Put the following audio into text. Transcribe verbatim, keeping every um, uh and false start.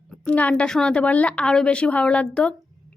গানটা শোনাতে পারলে আরও বেশি ভালো লাগতো।